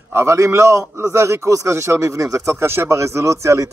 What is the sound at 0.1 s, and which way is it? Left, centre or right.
A man's voice, right.